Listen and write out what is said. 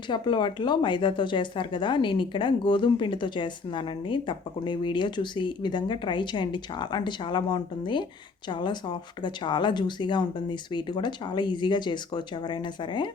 షాప్లో వాటిలో మైదాతో చేస్తారు కదా, నేను ఇక్కడ గోధుమ పిండితో చేస్తున్నానండి. తప్పకుండా ఈ వీడియో చూసి ఈ విధంగా ట్రై చేయండి. చాలా అంటే చాలా బాగుంటుంది. చాలా సాఫ్ట్గా చాలా జ్యూసీగా ఉంటుంది. స్వీట్ కూడా చాలా ఈజీగా చేసుకోవచ్చు ఎవరైనా సరే.